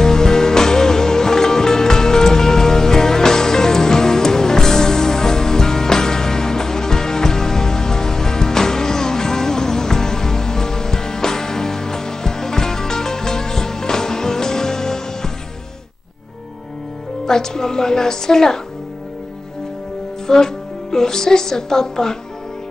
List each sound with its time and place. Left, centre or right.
0.0 s music: centre
17.3 s music: centre
20.2 s a woman's voice: centre